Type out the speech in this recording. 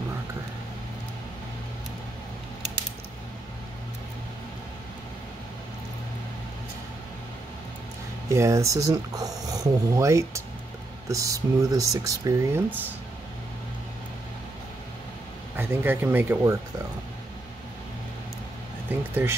Rocker. Yeah, this isn't quite the smoothest experience. I think I can make it work, though. I think there